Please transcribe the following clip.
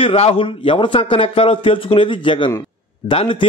రాహుల్ ఎవరు సంకనెక్కాలో తేల్చుకునేది జగన్. దాన్ని.